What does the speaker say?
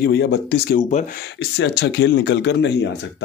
कि भैया 32 के ऊपर इससे अच्छा खेल निकल कर नहीं आ सकता।